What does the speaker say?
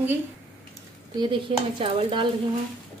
तो ये देखिए मैं चावल डाल रही हूँ।